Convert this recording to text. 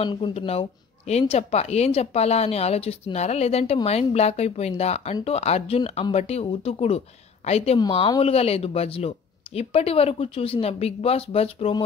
అనుకుంటున్నావు? ఏం చెప్పాలా అని ఆలోచిస్తున్నారా, లేదంటే మైండ్ బ్లాక్ అయిపోయిందా అంటూ అర్జున్ అంబటి ఉతుకుడు అయితే మామూలుగా లేదు బజ్లో. ఇప్పటి వరకు చూసిన big boss buzz promo.